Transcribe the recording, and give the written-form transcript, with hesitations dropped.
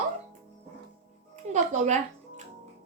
Gotowe.